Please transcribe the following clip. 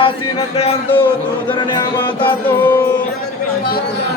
नकळ्यांतो तो धरण्या माता तो.